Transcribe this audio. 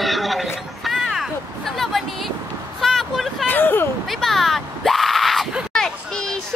ค่ะสำหรับวันนี้ขอบคุณค่ะ บ๊ายบาย สวัสดี